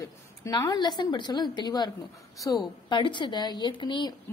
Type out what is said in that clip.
4 lesson படிச்சாலும் அது தெளிவாக இருக்கணும். ஸோ படிச்சதை ஏற்கனவே.